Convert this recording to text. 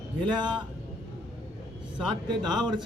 गेल्या 7 ते 10 वर्ष.